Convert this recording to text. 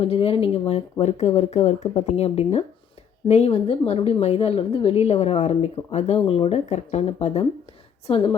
கொஞ்சம் நேரம் நீங்கள் வறுக்க வறுக்க வறுக்க பார்த்தீங்க அப்படின்னா நெய் வந்து மறுபடியும் மைதாவிலேருந்து வெளியில் வர ஆரம்பிக்கும். அதுதான் உங்களோட கரெக்டான பதம். ஸோ அந்த